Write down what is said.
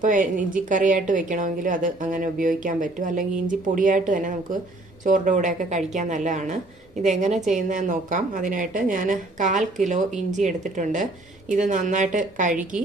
ഇപ്പോൾ ഇഞ്ചിക്കറിയായിട്ട് വെക്കണമെങ്കിലും അത് അങ്ങനെ ഉപയോഗിക്കാൻ പറ്റും. അല്ലെങ്കിൽ ഇഞ്ചി പൊടിയായിട്ട് തന്നെ നമുക്ക് ചോറിന്റെ കൂടെയൊക്കെ കഴിക്കാൻ നല്ലതാണ്. ഇതെങ്ങനെ ചെയ്യുന്നതെന്ന് നോക്കാം. അതിനായിട്ട് ഞാൻ 1/4 കിലോ ഇഞ്ചി എടുത്തിട്ടുണ്ട്. ഇത് നന്നായിട്ട് കഴുകി.